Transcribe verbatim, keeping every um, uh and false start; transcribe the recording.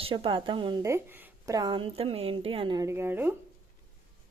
వర్షపాతం ఉండే ప్రాంతం ఏంటి అని అడిగాడు.